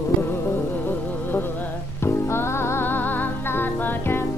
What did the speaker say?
I'm not forget.